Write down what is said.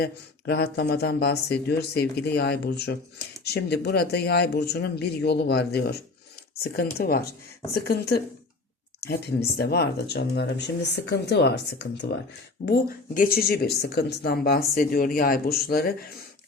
Rahatlamadan bahsediyor sevgili Yay burcu. Şimdi burada Yay burcunun bir yolu var diyor. Sıkıntı var. Sıkıntı hepimizde vardı canlarım. Şimdi sıkıntı var, sıkıntı var. Bu geçici bir sıkıntıdan bahsediyor yay burçları.